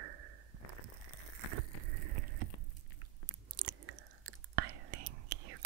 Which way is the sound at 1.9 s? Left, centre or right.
Right.